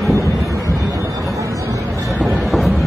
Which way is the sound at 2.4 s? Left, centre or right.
Centre.